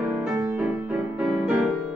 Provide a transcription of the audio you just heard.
(no speech)